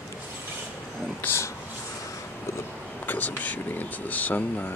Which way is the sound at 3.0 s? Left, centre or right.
Left.